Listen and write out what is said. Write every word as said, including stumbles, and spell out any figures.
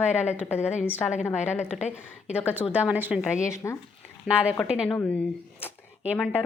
Viral అవుతుంటుంది కదా, ఇన్స్టాలో గిన వైరల్ అవుతుంటే ఇది ఒక చూద్దామనేసి నేను ట్రై చేసిన. నాదొకటి నేను ఏమంటారు.